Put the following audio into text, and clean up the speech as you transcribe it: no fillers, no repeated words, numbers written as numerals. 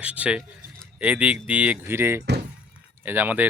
আসছে এই দিক দিয়ে ঘিরে। এই যে আমাদের।